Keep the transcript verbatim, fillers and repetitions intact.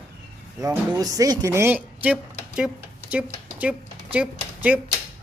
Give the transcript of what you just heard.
ลองดูซิทีนี้จึ๊บจึ๊บจึ๊บจึ๊บจึ๊บจึ๊บ